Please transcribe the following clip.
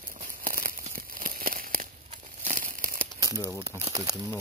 Да, вот там, кстати, много.